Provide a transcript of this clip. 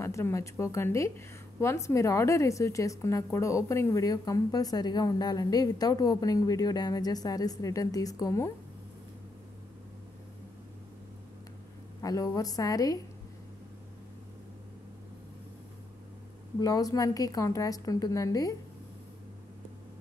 మాత్రం మర్చిపోకండి. వన్స్ మీరు ఆర్డర్ రిసీవ్ చేసుకున్నా కూడా ఓపెనింగ్ వీడియో కంపల్సరీగా ఉండాలండి. Without opening video damages sarees return తీసుకోము. All over sari, blouse మనకి కాంట్రాస్ట్ ఉంటుందండి.